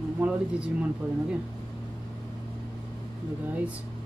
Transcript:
मलाई अलिकति चाहिँ मन परेन क्या। ल गाइस।